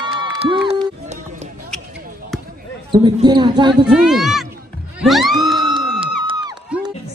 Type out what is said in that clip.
To Medina trying to three. Medina.